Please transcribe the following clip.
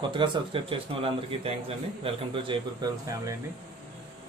కొత్తగా సబ్స్క్రైబ్ చేసిన వాళ్ళందరికీ thanks అండి. Welcome to Jaipur Pearls family అండి.